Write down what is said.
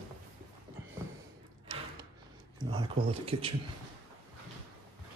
A high quality kitchen.